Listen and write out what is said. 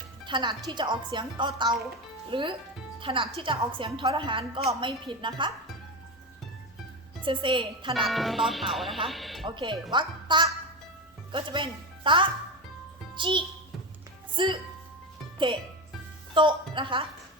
ถนัดที่จะออกเสียงตอเต่าหรือถนัดที่จะออกเสียงทอทหารก็ไม่ผิดนะคะ เซเซถนัดตอเต่านะคะ โอเควรรคตะ ก็จะเป็นตะ จิ ซึ เต โตนะคะ